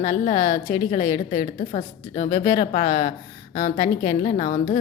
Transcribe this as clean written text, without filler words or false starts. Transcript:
நல்ல செடிகளை எடுத்து எடுத்து ஃபஸ்ட் வெவ்வேறு தண்ணி கேனில் நான் வந்து.